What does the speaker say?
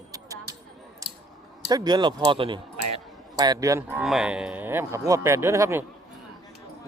จักเดือนเราพอตัวนี้ 8 8 เดือนแหมครับงวด8 เดือนนะครับนี่